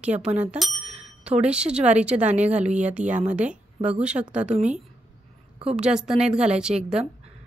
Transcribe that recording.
की आपण आता थोडेसे ज्वारीचे दाणे घालूयात यामध्ये. बघू शकता तुम्ही, खूप जास्त नाहीत घालायचे एकदम.